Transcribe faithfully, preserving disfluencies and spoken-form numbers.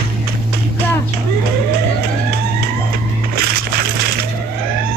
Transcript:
का?